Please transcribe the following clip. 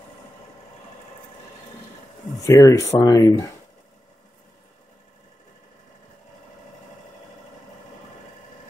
Very fine.